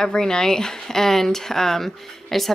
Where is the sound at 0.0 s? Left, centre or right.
Centre.